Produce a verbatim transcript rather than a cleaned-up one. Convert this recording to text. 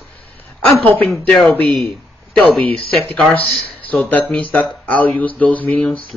I'm hoping there'll be there'll be safety cars, so that means that I'll use those mediums.